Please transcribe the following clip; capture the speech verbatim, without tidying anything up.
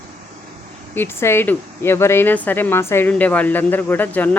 ఇటు సైడు ఎవరైనా సరే, మా సైడ్ ఉండే వాళ్ళందరూ కూడా జొన్న.